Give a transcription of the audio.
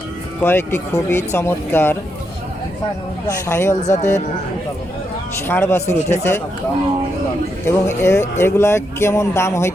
কয়েকটি খুবই চমৎকার শাহিওয়াল জাতের ষাঁড় বাছুর উঠেছে এবং এগুলা কেমন দাম।